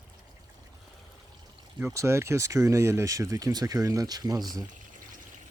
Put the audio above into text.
Yoksa herkes köyüne yerleşirdi. Kimse köyünden çıkmazdı.